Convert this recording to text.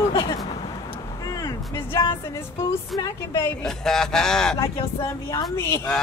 Miss Johnson, is food smacking, baby. Like your son be on me.